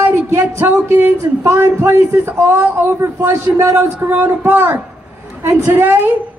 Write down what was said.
To get tokens and find places all over Flushing Meadows Corona Park. And today,